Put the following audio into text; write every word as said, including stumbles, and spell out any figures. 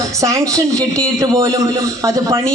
Sanction കിട്ടിയിട്ട് പോലും അത് പണി.